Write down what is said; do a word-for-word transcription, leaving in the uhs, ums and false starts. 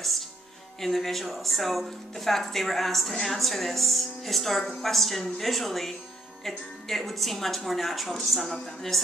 In the visual. So the fact that they were asked to answer this historical question visually, it, it would seem much more natural to some of them. And there's